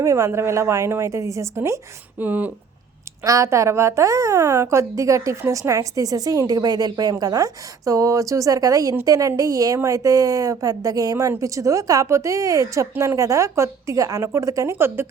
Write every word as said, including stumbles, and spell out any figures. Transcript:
మేమందరం ఇలా వాయనం అయితే తీసేసుకుని ఆ తర్వాత కొద్దిగా టిఫిన్ స్నాక్స్ తీసేసి ఇంటికి బయలుదేరిపోయాం కదా. సో చూసారు కదా, ఇంతేనండి. ఏమైతే పెద్దగా ఏం అనిపించదు. కాకపోతే చెప్తున్నాను కదా, కొద్దిగా అనకూడదు కానీ కొద్దిగా.